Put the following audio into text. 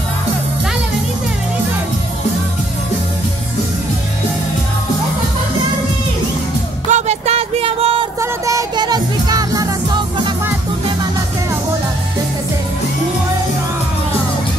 Dale, venite, venite. Esta parte, Arby. ¿Cómo estás, mi amor? Solo te quiero explicar la razón por la cual tú me mandaste a volar. Es que se.